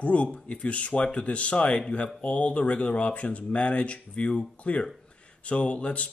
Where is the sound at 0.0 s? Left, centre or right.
Left.